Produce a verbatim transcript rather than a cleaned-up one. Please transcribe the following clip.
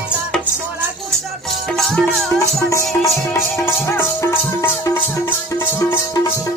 କଳା।